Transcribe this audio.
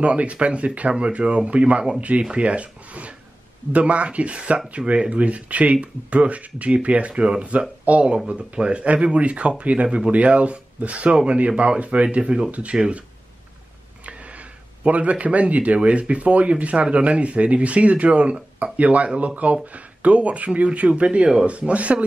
Not an expensive camera drone, but you might want GPS. The market's saturated with cheap brushed GPS drones. They're all over the place. Everybody's copying everybody else. There's so many about, it's very difficult to choose. What I'd recommend you do is, before you've decided on anything, if you see the drone you like the look of, go watch some YouTube videos. Not necessarily